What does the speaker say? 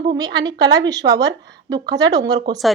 भूमी आणि कलाविश्वावर दुःखाचा डोंगर कोसळला.